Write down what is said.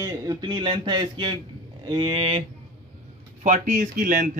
उतनी लेंथ है इसकी, ये 40 इसकी लेंथ।